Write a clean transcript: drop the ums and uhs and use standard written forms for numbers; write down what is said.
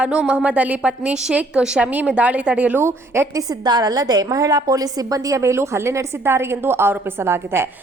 ಮೊಹಮ್ಮದ್ ಅಲಿ ಪತ್ನಿ ಶೇಖ್ ಶಮೀಮ್ ದಾಳಿ ತಡೆಯಲು ಯತ್ನಿಸಿದ್ದಾರಲ್ಲದೆ ಮಹಿಳಾ ಪೊಲೀಸ್ ಸಿಬ್ಬಂದಿಯ ಮೇಲೂ ಹಲ್ಲೆ ನಡೆಸಿದ್ದಾರೆ ಎಂದು ಆರೋಪಿಸಲಾಗಿದೆ.